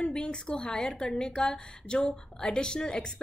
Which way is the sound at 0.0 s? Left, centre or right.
Left.